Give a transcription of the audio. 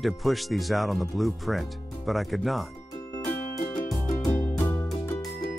To push these out on the blueprint, but I could not.